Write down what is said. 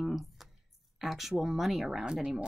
Actual money around anymore.